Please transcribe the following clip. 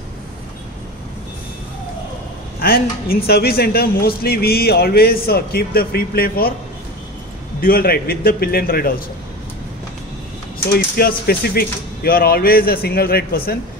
And in service center, mostly we always keep the free play for dual ride with the pillion ride also. So if you are specific, you are always a single ride person.